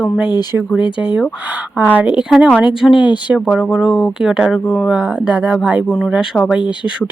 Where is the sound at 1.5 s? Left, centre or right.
Right.